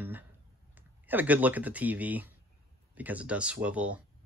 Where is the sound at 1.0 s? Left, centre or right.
Centre.